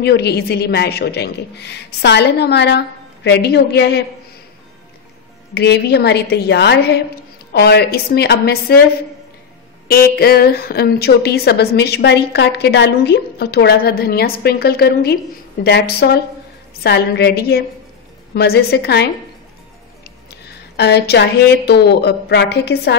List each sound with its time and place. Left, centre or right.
0.0 s a woman's voice: left
5.5 s a woman's voice: left
9.8 s a woman's voice: left